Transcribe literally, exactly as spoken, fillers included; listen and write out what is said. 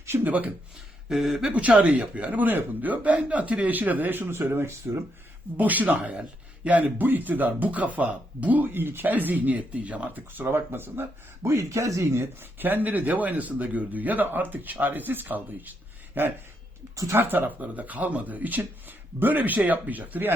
Şimdi bakın e, ve bu çağrıyı yapıyor. Yani bunu yapın diyor. Ben Atilla Yeşilada'ya şunu söylemek istiyorum. Boşuna hayal. Yani bu iktidar, bu kafa, bu ilkel zihniyet diyeceğim artık, kusura bakmasınlar. Bu ilkel zihniyet kendini dev aynasında gördüğü ya da artık çaresiz kaldığı için, yani tutar tarafları da kalmadığı için böyle bir şey yapmayacaktır. Yani